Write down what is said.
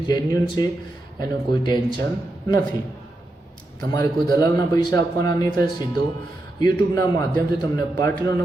Genuine છે, એનું કોઈ ટેન્શન નથી. તમારે કોઈ દલાલના પૈસા આપવાના નહીં થાય. સીધો યુટ્યુબના માધ્યમથી તમને પાર્ટીનો.